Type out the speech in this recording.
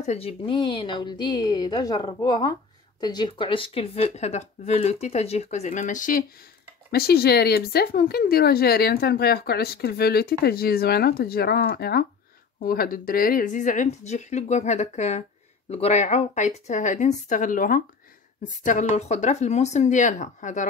تجي بنينه ولذيذه، جربوها. تجي هكا على شكل هذا velouté، تجي هكا زعما ماشي جارية بزاف، ممكن ديروها جارية. أنا تنبغيها هكا على شكل velouté، تجي زوينة وتجي رائعة. وهادو الدراري عزيزه عليهم، تجي حلقوها بهذاك القريعه وقيتها هذه، نستغلوها، نستغلوا الخضرة في الموسم ديالها. هذا.